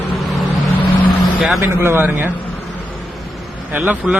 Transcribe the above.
கேபினுக்குள்ளே பாருங்க, எல்லாம் ஃபுல்லாக.